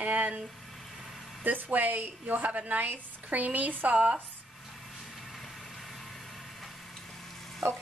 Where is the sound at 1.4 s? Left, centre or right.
Right.